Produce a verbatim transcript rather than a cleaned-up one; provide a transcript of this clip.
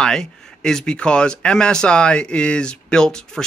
is because M S I is built for